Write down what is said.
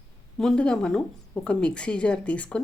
ముందుగా మనం ఒక మిక్సీ జార్ తీసుకొని